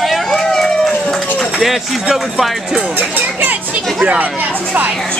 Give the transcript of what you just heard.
Yeah, she's good with fire too. You're good. She can put her head down. She's fire.